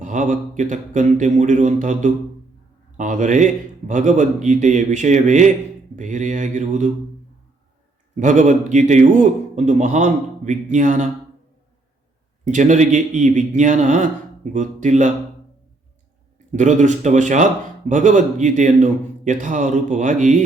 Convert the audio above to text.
ಭಾವಕ್ಕೆ ತಕ್ಕಂತೆ ಮೂಡಿರುವಂತಹದ್ದು. ಆದರೆ ಭಗವದ್ಗೀತೆಯ ವಿಷಯವೇ ಬೇರೆಯಾಗಿರುವುದು. ಭಗವದ್ಗೀತೆಯು ಒಂದು ಮಹಾನ್ ವಿಜ್ಞಾನ. ಜನರಿಗೆ ಈ ವಿಜ್ಞಾನ ಗೊತ್ತಿಲ್ಲ. ದುರದೃಷ್ಟವಶಾತ್ ಭಗವದ್ಗೀತೆಯನ್ನು ಯಥಾರೂಪವಾಗಿ.